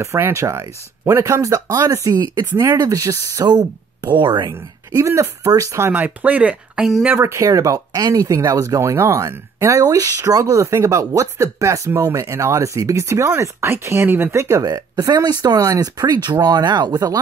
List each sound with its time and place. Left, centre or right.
0.0 s speech: right
4.2 s speech: right
4.9 s speech: right
5.9 s speech: right
6.7 s speech: centre
7.2 s speech: right
14.6 s speech: right